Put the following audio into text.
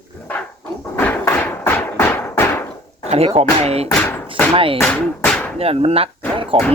ຄັນເຮັດຂອບໄມ້ ໃສ່ໄມ້ນີ້ມັນໜັກ ຂອບ